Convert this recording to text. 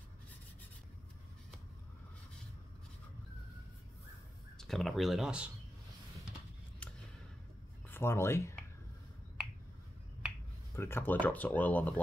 It's coming up really nice. Finally, put a couple of drops of oil on the blade.